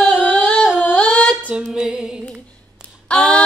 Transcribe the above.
to me.